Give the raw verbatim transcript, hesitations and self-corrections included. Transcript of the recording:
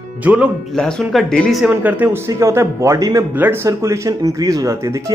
जो लोग लहसुन का डेली सेवन करते हैं उससे क्या होता है, बॉडी में blood circulation increase हो जाती है। देखिए।